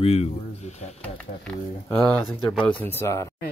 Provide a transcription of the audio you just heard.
Where's the tap, tap, taparoo? I think they're both inside.